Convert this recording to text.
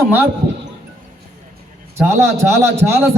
మార్పు చాలా చాలా చాలా.